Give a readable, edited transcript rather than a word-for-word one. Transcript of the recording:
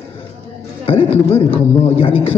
قالت له بارك الله، يعني كفاية.